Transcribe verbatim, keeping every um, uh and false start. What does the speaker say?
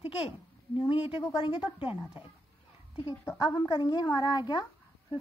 ठीक है, न्यूमिनेटर को करेंगे तो टेन आ जाएगा। ठीक है, तो अब हम करेंगे, हमारा आ गया।